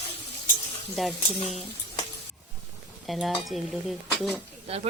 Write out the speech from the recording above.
দারচিনি, এলাচ এগুলোকে একটু।